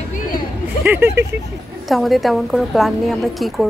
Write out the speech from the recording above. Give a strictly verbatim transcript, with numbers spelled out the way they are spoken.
তো আমাদের তেমন কোনো প্ল্যান নেই আমরা কী করব।